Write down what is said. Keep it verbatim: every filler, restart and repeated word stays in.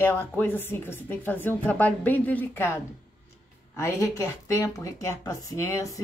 É uma coisa assim que você tem que fazer um trabalho bem delicado. Aí requer tempo, requer paciência.